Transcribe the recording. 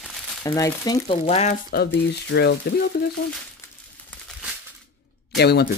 And I think the last of these drills, did we go through this one? Yeah, we went through.